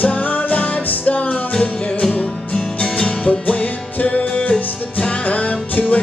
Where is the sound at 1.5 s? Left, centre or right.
Left.